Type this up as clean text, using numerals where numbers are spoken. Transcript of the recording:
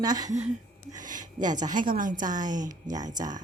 นะ อยากจะให้กำลังใจ อยากจะ